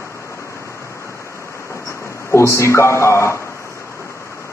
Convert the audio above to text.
कोशिका का।